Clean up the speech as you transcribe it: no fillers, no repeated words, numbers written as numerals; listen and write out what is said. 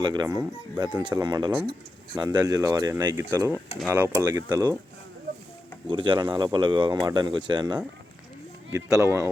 గ్రామం, బేతంచెర్ల మండలం, నంద్యాల జిల్లా వారి అన్నయ్య గిత్తలు, నాలుగుపల్ల గిత్తలు, గురజాల నాలుగుపల్ల విభాగం ఆడడానికి వచ్చాయన్న. గిత్తల.